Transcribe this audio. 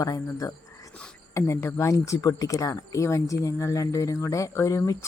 പറയുന്നത്. എന്നിട്ട് വഞ്ചി പൊട്ടിക്കലാണ്. ഈ വഞ്ചി ഞങ്ങൾ രണ്ടുപേരും കൂടെ ഒരുമിച്ച്.